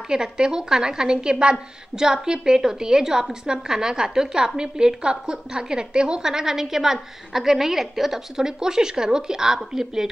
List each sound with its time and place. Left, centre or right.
0.1 s a woman's voice: centre